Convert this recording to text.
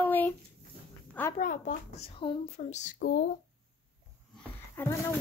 I brought a box home from school. I don't know.